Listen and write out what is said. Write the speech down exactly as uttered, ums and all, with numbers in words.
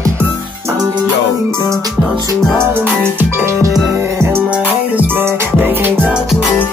I'm getting Yo. money now, don't you bother me. Yeah, and my haters mad, they can't talk to me.